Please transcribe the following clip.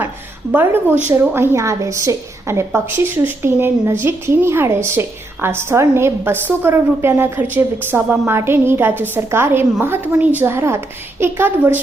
Bird વોચરો અહીં આવે છે અને પક્ષી સૃષ્ટિને નજીકથી નિહાળે છે. આ સ્થળને 200 કરોડ રૂપિયાના ખર્ચે વિકસાવવા માટેની રાજ્ય સરકારે મહત્વની જાહેરાત એકાદ વર્ષ.